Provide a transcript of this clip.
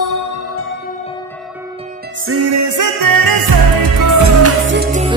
सीने से तेरे सर को।